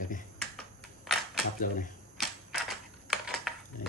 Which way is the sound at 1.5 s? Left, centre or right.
Left.